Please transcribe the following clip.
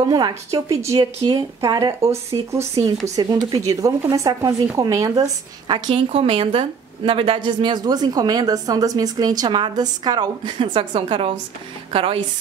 Vamos lá, o que que eu pedi aqui para o ciclo 5, segundo pedido? Vamos começar com as encomendas. Aqui a encomenda, na verdade as minhas duas encomendas são das minhas clientes chamadas Carol, só que são Carols, Caróis.